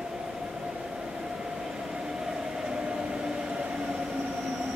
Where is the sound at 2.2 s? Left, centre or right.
Centre.